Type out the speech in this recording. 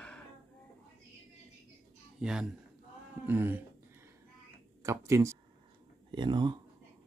Yan. Captain. Yan oh.